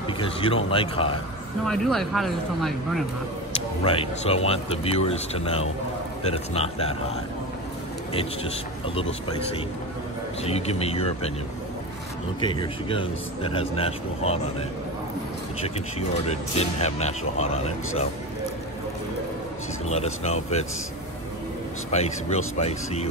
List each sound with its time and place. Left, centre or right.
0.2 s speech: centre
1.7 s speech: centre
3.5 s speech: centre
8.1 s speech: centre
10.4 s speech: centre
12.4 s speech: centre
15.6 s speech: centre
19.9 s speech: centre
21.9 s speech: centre